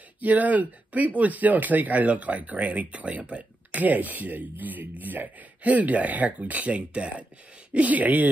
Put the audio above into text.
You know, people still think I look like Granny Clampett. Who the heck would think that?